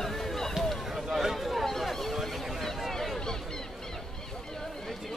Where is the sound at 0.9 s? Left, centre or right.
Centre.